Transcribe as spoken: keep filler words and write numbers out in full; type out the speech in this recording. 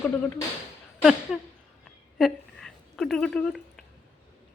Kutu Kutu Kutu Kutu Kutu.